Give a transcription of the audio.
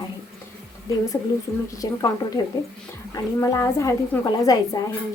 आहे. देव सगळी उचलून मी किचन काउंटर ठेवते आणि मला आज हळदी कुंकाला जायचं आहे. म्हणजे.